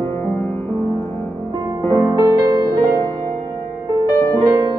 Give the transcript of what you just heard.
(no speech)